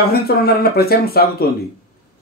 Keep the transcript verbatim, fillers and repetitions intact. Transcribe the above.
వ్యవహరించనున్నారన్న ప్రచారం సాగుతోంది.